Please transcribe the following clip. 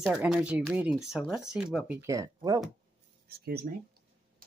Our energy reading. So let's see what we get. Whoa, excuse me.